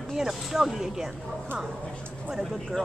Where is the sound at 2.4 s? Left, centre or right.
Centre.